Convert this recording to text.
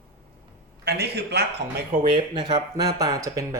อันนี้คือปลั๊กของไมโครเวฟนะครับ หน้าตาจะเป็นแบบ